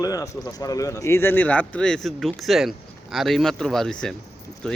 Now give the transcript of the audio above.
এই জানি রাত্রে এসে ঢুকছেন আর এইমাত্র বাড়িছেন। তো।